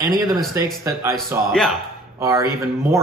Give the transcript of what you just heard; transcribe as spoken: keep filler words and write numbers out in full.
Any of the mistakes that I saw Yeah. are even more.